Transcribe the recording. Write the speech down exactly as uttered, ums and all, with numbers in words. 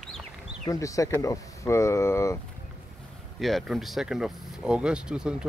twenty-second of uh, yeah, twenty-second of August two thousand.